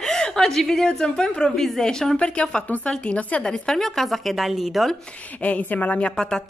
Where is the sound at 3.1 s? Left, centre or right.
Left.